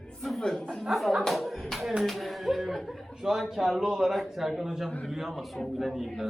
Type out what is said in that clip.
Sıfır. Şimdi salla. Evet. Şu an karlı olarak Serkan hocam gülüyor ama son gülen iyi güler.